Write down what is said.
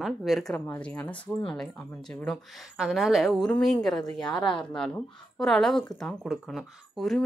நாள் வெறுக்கிற மாதிரியான சூழ்நிலை அமைஞ்சுவிடும். அதனால் உரிமைங்கிறது யாராக இருந்தாலும் ஒரு அளவுக்கு தான் கொடுக்கணும். உரிமை.